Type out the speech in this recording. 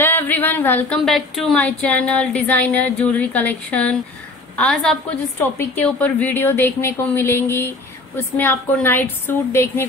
Everyone, welcome back to my channel designer jewellery collection. आज आपको जिस टॉपिक के ऊपर वीडियो देखने को मिलेंगी उसमें आपको नाइट सूट देखने